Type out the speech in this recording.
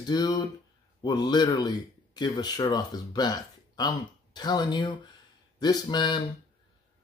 Dude will literally give a shirt off his back. I'm telling you, this man.